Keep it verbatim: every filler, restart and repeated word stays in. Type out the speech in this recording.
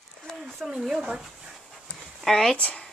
I'm filming you, but. Alright.